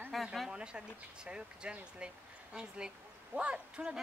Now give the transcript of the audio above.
Nikamuonesha hadi picha hiyo kijana, she's like, "What? Tuna